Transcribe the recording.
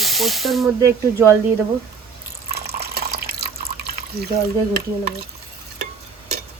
পোস্তর মধ্যে একটু জল দিয়ে দেবো, জল দিয়ে গুটিয়ে নেবো।